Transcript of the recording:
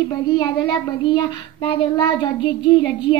Mania, dona Mania, lá de loja de dia.